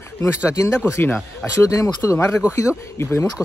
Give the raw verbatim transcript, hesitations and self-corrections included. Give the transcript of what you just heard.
Nuestra tienda cocina. Así lo tenemos todo más recogido y podemos cocinar.